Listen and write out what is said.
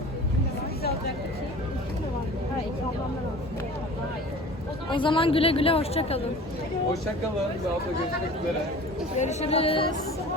O zaman güle güle, hoşça kalın. Hoşça kalın. Daha sonra görüşmek üzere. Görüşürüz.